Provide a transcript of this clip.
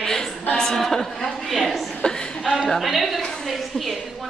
Yes. I know we've got a couple of ladies here who want.